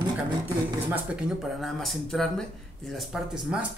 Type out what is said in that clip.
Únicamente es más pequeño para nada más centrarme en las partes más